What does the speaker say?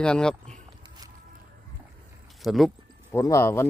กันครับ สรุปผลว่าวัน